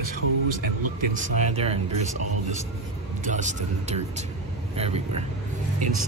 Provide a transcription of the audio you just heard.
Hose and looked inside there, and there's all this dust and dirt everywhere. Inside.